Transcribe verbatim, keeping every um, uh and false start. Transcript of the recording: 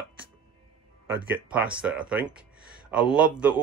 I'd get past it, I think. I love the